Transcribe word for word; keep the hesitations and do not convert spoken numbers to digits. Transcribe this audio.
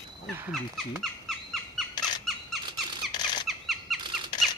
아니, 그건 맵지?